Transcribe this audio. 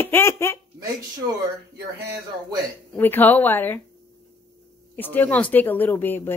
Make sure your hands are wet. With cold water. It's still gonna stick a little bit, but.